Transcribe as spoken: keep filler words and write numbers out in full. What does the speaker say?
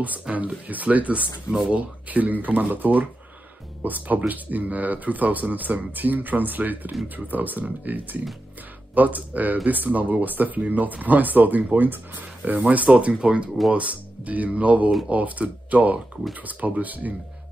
And his latest novel, Killing Commendatore, was published in uh, two thousand seventeen, translated in two thousand eighteen. But uh, this novel was definitely not my starting point. Uh, my starting point was the novel After Dark, which was published in